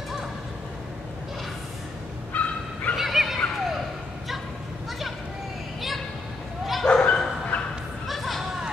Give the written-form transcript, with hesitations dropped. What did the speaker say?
Here, here, here. Jump. Go jump. Here. Jump. Good.